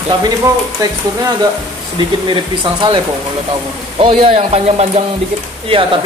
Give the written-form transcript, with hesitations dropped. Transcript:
Tapi ini Po, teksturnya agak sedikit mirip pisang sale Po, kalau tahu Po. Oh iya, yang panjang-panjang dikit. Iya, tapi